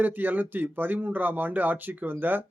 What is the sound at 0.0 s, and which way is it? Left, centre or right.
Speech, right.